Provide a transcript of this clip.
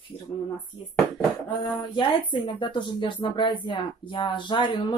Фирмы у нас есть. Яйца иногда тоже для разнообразия я жарю. Но,